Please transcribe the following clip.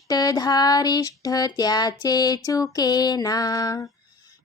धारिष्ठ त्याचे चुकेना.